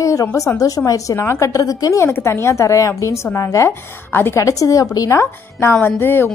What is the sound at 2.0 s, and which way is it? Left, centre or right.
A woman's voice, left.